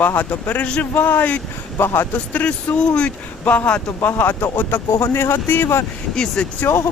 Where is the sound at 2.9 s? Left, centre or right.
Left.